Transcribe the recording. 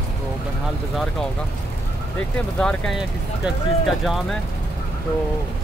तो बनिहाल बाज़ार का होगा, देखते हैं बाज़ार का या किस चीज़ का जाम है। तो।